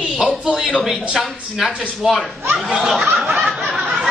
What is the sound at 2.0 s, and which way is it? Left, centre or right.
Speech, right.